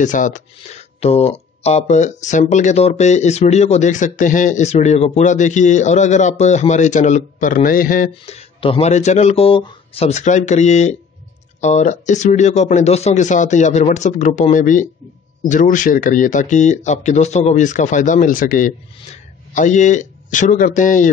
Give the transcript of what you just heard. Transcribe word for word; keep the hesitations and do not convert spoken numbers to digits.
के साथ। तो आप सैंपल के तौर पे इस वीडियो को देख सकते हैं, इस वीडियो को पूरा देखिए और अगर आप हमारे चैनल पर नए हैं तो हमारे चैनल को सब्सक्राइब करिए और इस वीडियो को अपने दोस्तों के साथ या फिर व्हाट्सएप ग्रुपों में भी ज़रूर शेयर करिए ताकि आपके दोस्तों को भी इसका फ़ायदा मिल सके। आइए शुरू करते हैं ये।